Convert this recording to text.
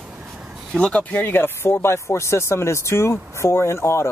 If you look up here, you got a 4x4 system. It is 2, 4, and auto.